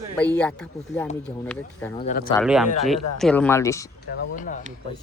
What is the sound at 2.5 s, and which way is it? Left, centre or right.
Speech, centre.